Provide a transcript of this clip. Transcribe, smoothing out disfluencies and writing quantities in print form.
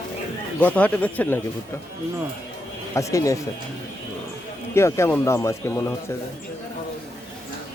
গত হাটে বেচছেন নাকি ভুট্টা? না। আজকেই নিয়ে এসছেন। কেমন দাম আজকে মনে হচ্ছে যে?